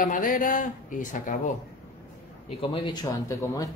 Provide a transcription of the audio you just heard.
La madera y se acabó. Y como he dicho antes, como esto